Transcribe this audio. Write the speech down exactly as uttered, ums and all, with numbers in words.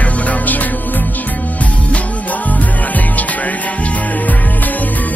Without you. I need you, baby.